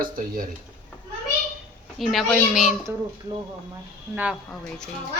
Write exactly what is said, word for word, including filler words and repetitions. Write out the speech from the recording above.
તૈયારી. એના પછી મેન તો રોટલો અમાર ના હવે છે.